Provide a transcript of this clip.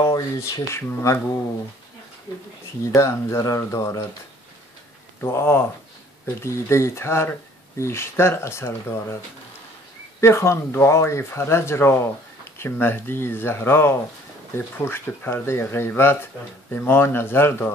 برای چشم مگو دیده‌ام ضرر دارد، دعا به دیدهٔ تر بیشتر اثر دارد. بخوان دعای فرج را که مهدی زهرا، به پشت پردهٔ غیبت به ما نظر دارد.